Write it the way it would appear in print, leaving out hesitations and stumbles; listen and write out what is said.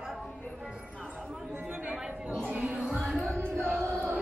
আনন্দ।